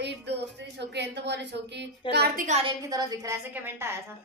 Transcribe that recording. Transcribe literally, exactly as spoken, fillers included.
एक दोस्त छो के तो बोले छो कि कार्तिक आर्यन की तरह दिख रहा है, ऐसे कमेंट आया था।